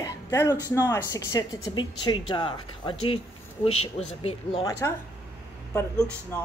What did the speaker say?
That looks nice, except it's a bit too dark. I do wish it was a bit lighter, but it looks nice.